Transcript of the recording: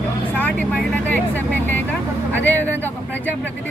సాటి మహిళగా, ఎక్స్ఎమ్మెల్యేగా, అదేవిధంగా ఒక ప్రజాప్రతినిధి.